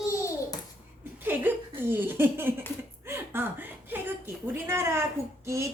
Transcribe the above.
태극기. 태극기. 우리나라 국기.